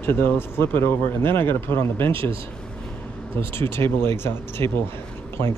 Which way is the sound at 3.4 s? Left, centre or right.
Left.